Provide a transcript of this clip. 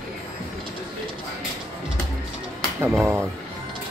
Come on.